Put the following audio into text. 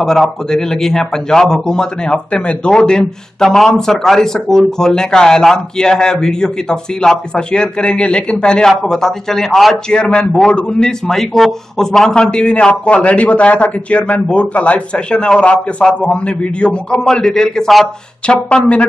खबर आपको देने लगी है। पंजाब हुकूमत ने हफ्ते में 2 दिन तमाम सरकारी स्कूल खोलने का ऐलान किया है। वीडियो की तफसील आपके साथ शेयर करेंगे, लेकिन पहले आपको बताते चलें, आज चेयरमैन बोर्ड 19 मई को उस्मान खान टीवी ने आपको ऑलरेडी बताया था कि चेयरमैन बोर्ड का लाइव सेशन है और आपके साथ वो हमने वीडियो मुकम्मल डिटेल के साथ 56 मिनट।